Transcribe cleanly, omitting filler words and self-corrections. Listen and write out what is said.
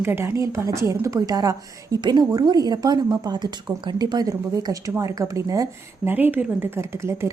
இங்கே டேனியல் பாலாஜி இறந்து போயிட்டாரா? இப்போ என்ன ஒரு ஒரு இறப்பாக நம்ம பார்த்துட்ருக்கோம். கண்டிப்பாக இது ரொம்பவே கஷ்டமாக இருக்குது அப்படின்னு நிறைய பேர் வந்து கருத்துக்களை.